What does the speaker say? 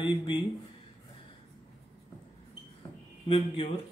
VIBGYOR.